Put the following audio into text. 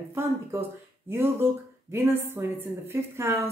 Fun because you look Venus when it's in the fifth house.